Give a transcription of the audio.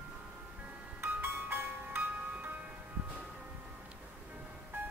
(no speech)